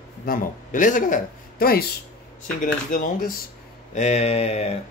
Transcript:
na mão. Beleza, galera? Então é isso. Sem grandes delongas.